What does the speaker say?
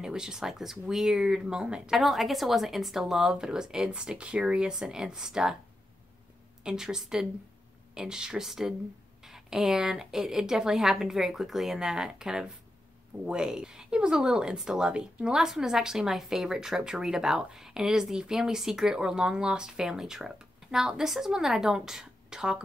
It was just like this weird moment. I guess it wasn't insta love, but it was insta curious and insta interested. And it definitely happened very quickly in that kind of way. It was a little insta-lovey. And the last one is actually my favorite trope to read about, and it is the family secret or long-lost family trope. Now, this is one that I don't talk